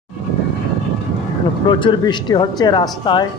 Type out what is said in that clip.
প্রচুর বৃষ্টি হচ্ছে রাস্তায়।